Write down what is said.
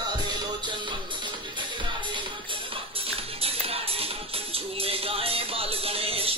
लोचन झूमे गाए बाल गणेश।